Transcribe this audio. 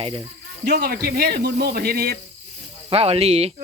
เด้อ โยกกับไปเก็บเห็ด มุดโม่ประเทศเห็ด ว่าอีหลี